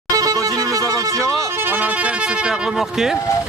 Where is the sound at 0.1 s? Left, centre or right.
Right.